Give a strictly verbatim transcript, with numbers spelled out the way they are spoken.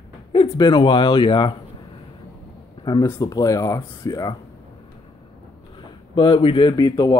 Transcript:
It's been a while, yeah. I missed the playoffs, yeah. But we did beat the